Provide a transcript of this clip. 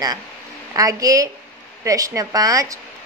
आगे प्रश्न 5।